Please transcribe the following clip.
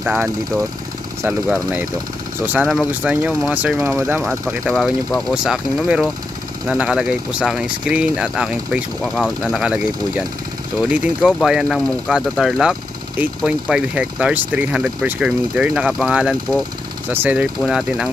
Dito sa lugar na ito. So sana magustuhan nyo mga sir, mga madam, at pakitawagan nyo po ako sa aking numero na nakalagay po sa aking screen at aking Facebook account na nakalagay po dyan. So ulitin ko, bayan ng Moncada, Tarlac, 8.5 hectares, 300 per square meter. Nakapangalan po sa seller po natin ang